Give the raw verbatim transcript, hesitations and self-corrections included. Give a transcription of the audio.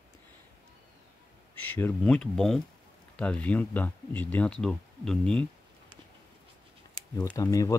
Cheiro muito bom, tá vindo da, de dentro do, do ninho. Eu também vou.